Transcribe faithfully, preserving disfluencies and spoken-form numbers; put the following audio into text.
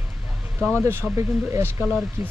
তো আমাদের শপে কিন্তু অ্যাশ কালার কিছু।